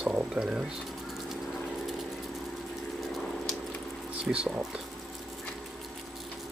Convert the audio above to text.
Salt, that is. Sea salt.